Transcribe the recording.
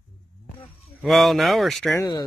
Well, now we're stranded.